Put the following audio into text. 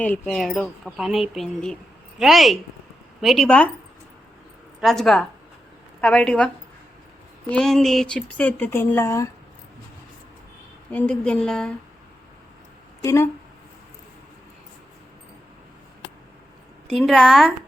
వెళ్ళిపోయాడు, ఒక పని అయిపోయింది. రాయ్ బయటికి బా, రాజుగా బయటికి బా. ఏంది చిప్స్ ఎత్తే తినలా? ఎందుకు తినలా? తిను, తినరా.